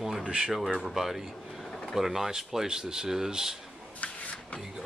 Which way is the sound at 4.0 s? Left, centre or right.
Left.